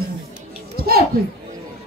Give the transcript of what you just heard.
Twokwe.